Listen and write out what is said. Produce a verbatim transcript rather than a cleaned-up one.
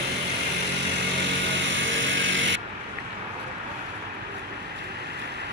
(no speech)